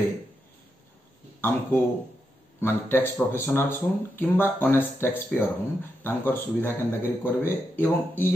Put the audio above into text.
ଆମକୁ ମାନେ tax professionals ହଉନ୍ କିମ୍ବା ଅନେଷ୍ଟ ଟ୍ୟାକ୍ସ ପେୟର ହଉନ୍, ତାଙ୍କର ସୁବିଧା କେନ୍ତା କରି କରବେ ଏବଂ ଇ।